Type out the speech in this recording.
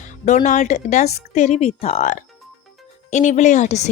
Donald Tusk தெரிவித்தார். இனி விளையாட்டு.